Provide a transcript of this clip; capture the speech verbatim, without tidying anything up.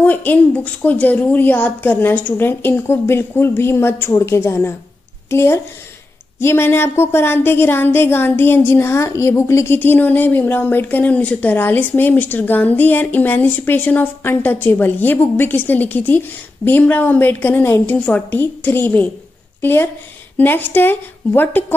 इन books को जरूर याद करना है स्टूडेंट, इनको बिल्कुल भी मत छोड़ के जाना। क्लियर? ये मैंने आपको करा दिया कि रांदे गांधी एंड जिन्ना, ये बुक लिखी थी इन्होंने भीमराव अंबेडकर ने उन्नीस सौ तैंतालीस में। Mister Gandhi and Emancipation of Untouchable, ये बुक भी किसने लिखी थी? भीमराव अंबेडकर ने nineteen forty three में। क्लियर? नेक्स्ट है व्हाट.